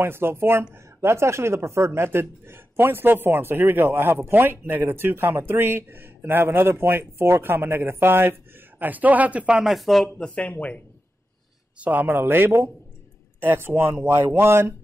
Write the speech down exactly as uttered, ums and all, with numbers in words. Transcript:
Point slope form. That's actually the preferred method. Point slope form. So here we go. I have a point, negative two comma three, and I have another point, four comma negative five. I still have to find my slope the same way. So I'm gonna label x one, y one.